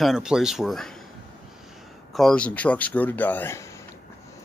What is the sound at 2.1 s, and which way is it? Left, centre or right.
Speech, centre.